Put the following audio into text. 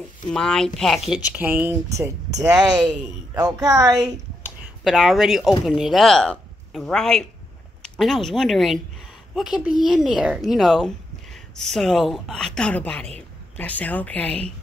My package came today, okay? But I already opened it up, right? And I was wondering what could be in there, you know? So I thought about it. I said, okay.